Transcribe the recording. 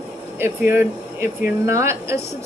If you're not a